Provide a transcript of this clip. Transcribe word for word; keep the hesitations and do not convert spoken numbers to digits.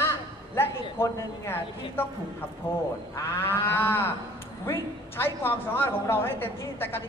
และอีกคนหนึ่งเนี่ยที่ต้องถูกทำโทษอ่า วิ่งใช้ความสามารถของเราให้เต็มที่แต่กติ